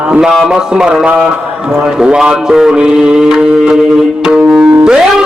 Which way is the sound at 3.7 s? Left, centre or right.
Centre.